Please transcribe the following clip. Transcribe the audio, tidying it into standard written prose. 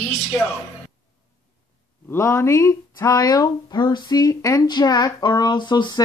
Go. Lonnie, Tile, Percy, and Jack are also